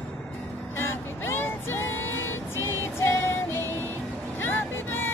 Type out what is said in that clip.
Happy birthday, dear Jenny. Happy birthday.